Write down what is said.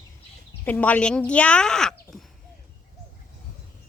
เป็นบอนเลี้ยงยาก